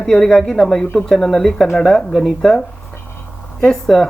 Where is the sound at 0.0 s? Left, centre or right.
Centre.